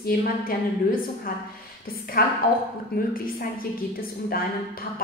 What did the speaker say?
Jemand, der eine Lösung hat. Das kann auch gut möglich sein, hier geht es um deinen Papa.